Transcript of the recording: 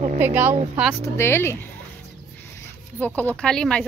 Vou pegar o pasto dele, vou colocar ali, mas